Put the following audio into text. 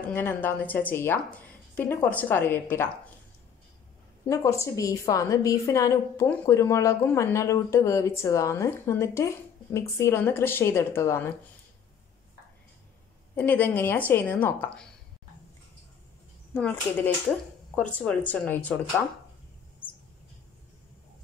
ഇങ്ങനെ എന്താണെന്ന് വെച്ചാൽ ചെയ്യാം. പിന്നെ കുറച്ച് കറിവേപ്പില, പിന്നെ കുറച്ച് ബീഫാണ്. ബീഫ് ഞാൻ ഉപ്പും കുരുമുളകും മഞ്ഞളും ഇട്ട് വേവിച്ചതാണ്. എന്നിട്ട് മിക്സിയിലൊന്ന് ക്രഷ് ചെയ്തെടുത്തതാണ്. ഇനി ഇതെങ്ങനെയാണ് ചെയ്യുന്നത് നോക്കാം. നമ്മൾക്കിതിലേക്ക് കുറച്ച് വെളിച്ചെണ്ണ ഒഴിച്ചു കൊടുക്കാം.